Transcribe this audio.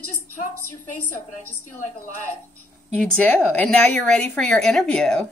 It just pops your face open. I just feel like alive. You do. And now you're ready for your interview.